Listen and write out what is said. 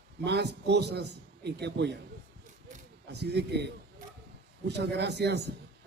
Más cosas en que apoyar. Así de que muchas gracias.